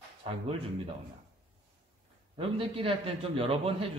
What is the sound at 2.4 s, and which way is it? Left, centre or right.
A man's voice, right.